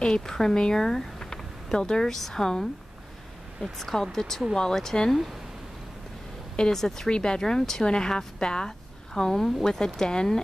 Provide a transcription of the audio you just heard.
A premier builder's home. It's called the Tualatin. It is a 3-bedroom, 2.5 bath home with a den